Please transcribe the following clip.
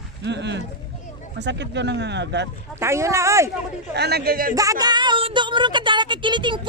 Masakit ko nangangagat. Tayo na, oy. Ah, nagagat. Gaga, do mo rin kadala kay kiliting.